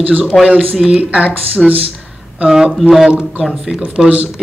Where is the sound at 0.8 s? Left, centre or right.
Centre.